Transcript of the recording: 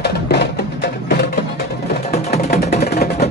(no speech)